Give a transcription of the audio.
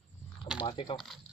Mati kau.